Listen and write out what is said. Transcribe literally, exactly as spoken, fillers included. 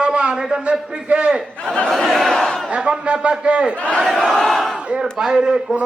রহমান, এটা নেত্রীকে, এখন নেতাকে, এর বাইরে কোন।